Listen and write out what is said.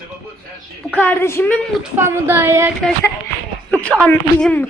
Bu kardeşimin mutfağı mı daha iyi arkadaşlar? Yoksa bizim.